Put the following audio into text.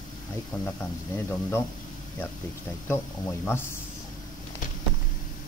はい、こんな感じでね、どんどんやっていきたいと思います。